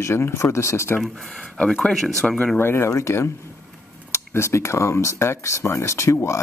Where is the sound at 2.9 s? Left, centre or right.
Left.